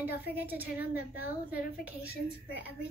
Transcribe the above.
And don't forget to turn on the bell notifications for every.